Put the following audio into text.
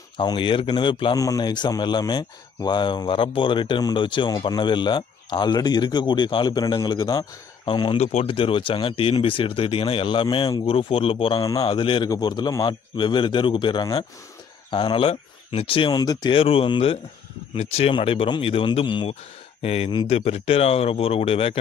அவங்க ஏற்கனவே பிளான் பண்ண எக்ஸாம் எல்லாமே வரப்போகிற ரிட்டையர்மெண்ட்டை வச்சு அவங்க பண்ணவே இல்லை. ஆல்ரெடி இருக்கக்கூடிய காலி பணியிடங்களுக்கு தான் அவங்க வந்து போட்டித் தேர்வு வச்சாங்க. டிஎன்பிஎஸ்சி எடுத்துக்கிட்டிங்கன்னா எல்லாமே குரூப் 4ல் போகிறாங்கன்னா அதிலே இருக்க போகிறதில்ல, வெவ்வேறு தேர்வுக்கு போயிடுறாங்க. அதனால் நிச்சயம் வந்து தேர்வு வந்து நிச்சயம் நடைபெறும். இது வந்து இந்த இப்போ ரிட்டையர் ஆகிற போகக்கூடிய வேக்கன்சி.